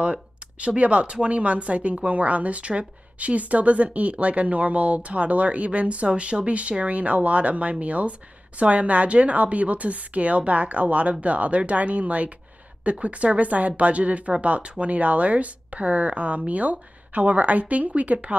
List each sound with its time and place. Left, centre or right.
0.0 s a woman's voice: right